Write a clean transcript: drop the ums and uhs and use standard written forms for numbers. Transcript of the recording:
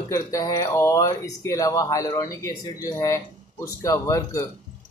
करता है। और इसके अलावा हाइलुरोनिक एसिड जो है उसका वर्क।